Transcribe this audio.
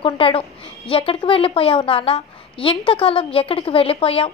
ఉంటాడు. ఎక్కడికి వెళ్ళిపోయావు నాన్న, ఇంతకాలం ఎక్కడికి వెళ్ళిపోయావు?